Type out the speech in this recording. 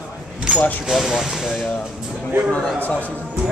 You flashed your glove a lot today. You been working on that this offseason?